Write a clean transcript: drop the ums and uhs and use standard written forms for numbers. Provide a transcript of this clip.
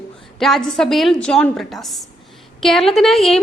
രാജ്യസഭയിൽ ജോൺ ബ്രിട്ടാസ്. കേരളത്തിന് എ.